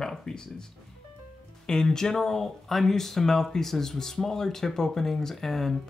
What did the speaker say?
Mouthpieces. In general, I'm used to mouthpieces with smaller tip openings and